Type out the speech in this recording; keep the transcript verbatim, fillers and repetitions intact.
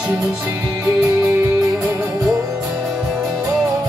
You say.